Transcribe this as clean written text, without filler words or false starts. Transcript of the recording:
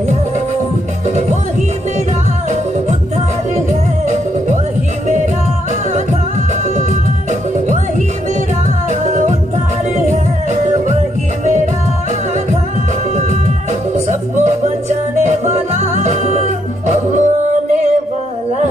वही मेरा उद्धार है, वही मेरा आधार, वही मेरा उद्धार है, वही मेरा आधार, सबको बचाने वाला अब आने वाला।